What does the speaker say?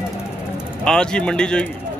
आज की मंडी जो।